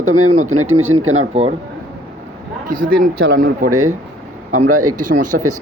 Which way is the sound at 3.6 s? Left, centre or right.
Right.